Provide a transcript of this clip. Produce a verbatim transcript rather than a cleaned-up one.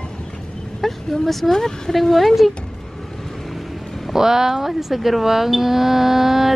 Ah, gemes banget, ada yang bawa anjing. Wah, masih seger banget.